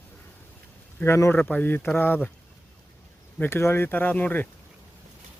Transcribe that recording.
ಈಗ ನೋಡ್ರಪ್ಪ, ಈ ಥರ ಅದ ಮೆಕ್ಕೆಜೋಳ, ಈ ಥರ ಅದ ನೋಡ್ರಿ.